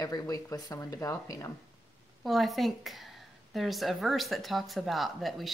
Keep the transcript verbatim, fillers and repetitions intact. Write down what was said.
Every week with someone developing them. Well, I think there's a verse that talks about that we